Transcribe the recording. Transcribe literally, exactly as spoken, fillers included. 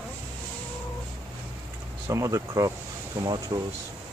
Some other crop, tomatoes.